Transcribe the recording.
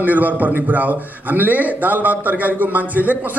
निर्भर पर्ने कुरा हो। हामीले दाल भात तरकारीको मान्छेले कसरी।